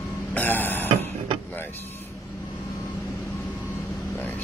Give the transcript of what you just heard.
Ah, nice. Nice.